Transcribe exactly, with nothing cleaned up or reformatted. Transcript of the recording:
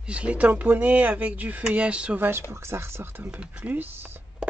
Je l'ai tamponné avec du feuillage sauvage pour que ça ressorte un peu plus.